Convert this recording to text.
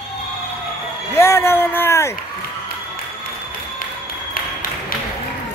Bien, Adonai.